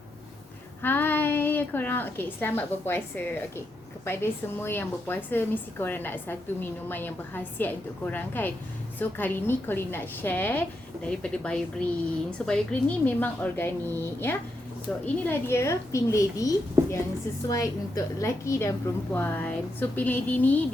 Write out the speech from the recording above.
Hai korang. Okay, selamat berpuasa. Okay, kepada semua yang berpuasa, mesti korang nak satu minuman yang berkhasiat untuk korang kan. So kali ni Colin nak share daripada BioGreen. So BioGreen ni memang organik ya. So inilah dia Pink Lady yang sesuai untuk lelaki dan perempuan. So Pink Lady ni